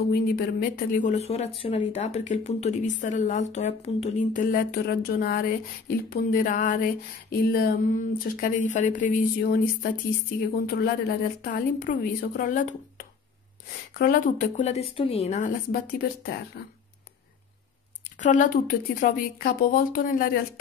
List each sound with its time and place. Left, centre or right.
0.1 s a woman's voice: left
13.9 s speech: left
18.2 s speech: left